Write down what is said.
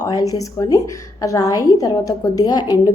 Oil తీసుకొని రాయి, తర్వాత కొద్దిగా ఎండు.